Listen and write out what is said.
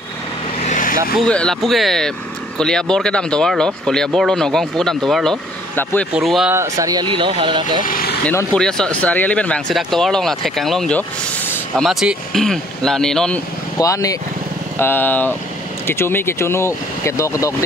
Lapu ke Koliabor kedam tovar lo, Koliabor lo, Nagaon pu kedam tovar lo. Lapu ke Porua Chariali lo, hala ke. Ne non Porua Chariali pen vangsi dak tovar along la thek kanglong jo. Amatsi la ne non ko-an ne kechumi kechunu kedok dok.